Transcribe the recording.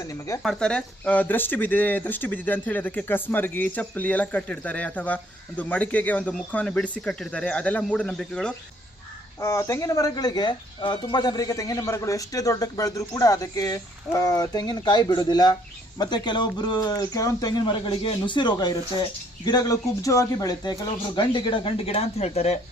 ನಿಮಗೆ ಮಾಡ್ತಾರೆ. ದೃಷ್ಟಿ ಬಿದ್ದಿದೆ, ದೃಷ್ಟಿ ಬಿದ್ದಿದೆ ಅಂತ ಹೇಳಿ ಅದಕ್ಕೆ ಕಸ್ಮರ್ಗಿ ಚಪ್ಪಲಿ ಎಲ್ಲ ಕಟ್ಟಿಡ್ತಾರೆ, ಅಥವಾ ಒಂದು ಮಡಿಕೆಗೆ ಒಂದು ಮುಖವನ್ನು ಬಿಡಿಸಿ ಕಟ್ಟಿಡ್ತಾರೆ. ಅದೆಲ್ಲ ಮೂಢನಂಬಿಕೆಗಳು. ತೆಂಗಿನ ಮರಗಳಿಗೆ ತುಂಬಾ ಜನರಿಗೆ ತೆಂಗಿನ ಮರಗಳು ಎಷ್ಟೇ ದೊಡ್ಡಕ್ಕೆ ಬೆಳೆದ್ರು ಕೂಡ ಅದಕ್ಕೆ ತೆಂಗಿನಕಾಯಿ ಬಿಡೋದಿಲ್ಲ. ಮತ್ತೆ ಕೆಲವೊಂದು ತೆಂಗಿನ ಮರಗಳಿಗೆ ನುಸಿ ರೋಗ ಇರುತ್ತೆ, ಗಿಡಗಳು ಕುಬ್ಜವಾಗಿ ಬೆಳೆಯುತ್ತೆ. ಕೆಲವೊಬ್ರು ಗಂಡು ಗಿಡ ಗಂಡು ಗಿಡ ಅಂತ ಹೇಳ್ತಾರೆ.